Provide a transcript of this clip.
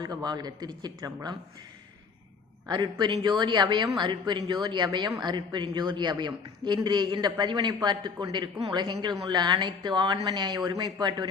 வாழ்க. திருச்சிற்றம்பலம். அருட்பெருஞ்சோதி அபயம், அருட்பெருஞ்சோதி அபயம், அருட்பெருஞ்சோதி அபயம். இன்று இந்த பதிவினை பார்த்து கொண்டிருக்கும் உலகெங்கிலும் உள்ள அனைத்து ஆன்மநேய ஒருமைப்பாட்டு.